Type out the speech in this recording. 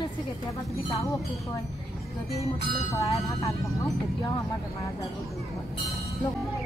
কেতিয়াবা যদি কাৰো অসুখ হয়, যদি এই মঠলৈ শৰাই এভাগ আগবঢ়াওঁ, তেতিয়াও আমাৰ বেমাৰ আজাৰবোৰ দূৰ হয়।